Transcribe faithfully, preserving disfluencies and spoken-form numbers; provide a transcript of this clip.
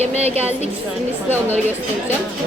Yemeğe geldik. Şimdi size onları göstereceğim.